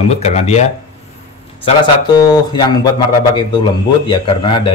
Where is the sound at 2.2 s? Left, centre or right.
Centre.